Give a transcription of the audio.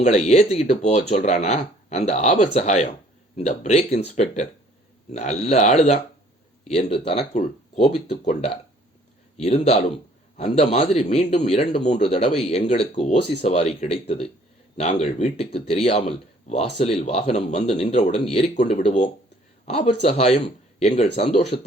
உங்களை ஏத்திக்கிட்டு போக சொல்றானா அந்த ஆபத் சகாயம், இந்த பிரேக் இன்ஸ்பெக்டர் நல்ல ஆளுதான் என்று தனக்குள் கோபித்துக் கொண்டார். இருந்தாலும் அந்த மாதிரி மீண்டும் 2-3 தடவை எங்களுக்கு ஓசி சவாரி கிடைத்தது. நாங்கள் வீட்டுக்கு தெரியாமல் வாசலில் வாகனம் வந்து நின்றவுடன் ஏறிக்கொண்டு விடுவோம். ஆபத் சகாயம் எங்கள் சந்தோஷத்தை.